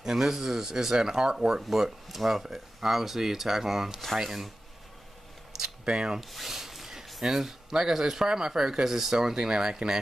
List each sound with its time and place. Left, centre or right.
0.0 s speech: centre
1.8 s speech: centre
5.9 s speech: right
6.2 s rub: centre
7.2 s speech: centre
9.4 s speech: right